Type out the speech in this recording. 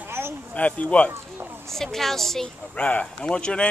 Matthew what? Sikowski. All right. And what's your name?